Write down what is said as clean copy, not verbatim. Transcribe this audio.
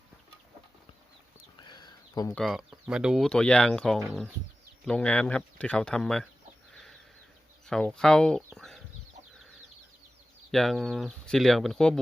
ผมก็มาดูตัวอย่างของโรงงานครับที่เขาทำมา เขาเข้า อย่างสีเหลืองเป็นขั้วบ